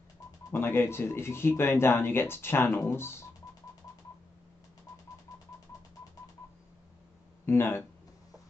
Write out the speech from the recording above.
When I go to, if you keep going down, you get to channels. No.